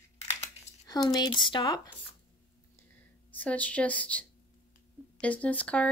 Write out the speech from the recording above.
Homemade stop. So it's just business card.